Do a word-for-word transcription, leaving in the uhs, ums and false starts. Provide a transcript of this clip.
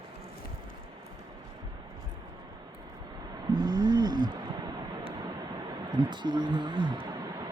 นี่ เป็นคุยเลย